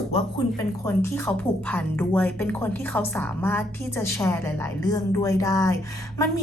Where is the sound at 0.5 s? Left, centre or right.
Centre.